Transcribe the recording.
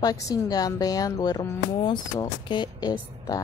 Apatzingán, vean lo hermoso que está.